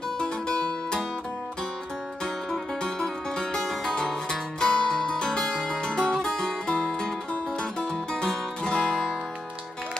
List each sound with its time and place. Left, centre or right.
0.2 s music: left
2.5 s music: centre
8.1 s music: centre